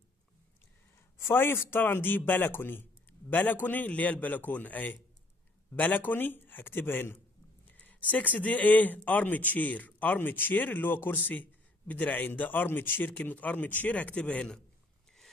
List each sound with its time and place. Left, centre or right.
0.9 s a man's voice: left
7.6 s a man's voice: left